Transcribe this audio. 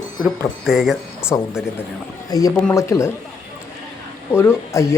ഒരു പ്രത്യേക സൗന്ദര്യം തന്നെയാണ്. അയ്യപ്പൻവിളക്കിൽ ഒരു.